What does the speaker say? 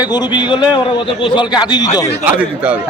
গরু বিক্রি করলে ওরা ওদের গোশালকে আদি দিতে হবে। আদি দিতে হবে।